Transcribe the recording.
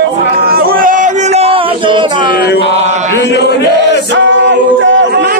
Uyakilandela.